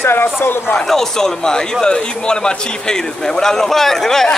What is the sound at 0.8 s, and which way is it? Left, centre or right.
Speech, centre.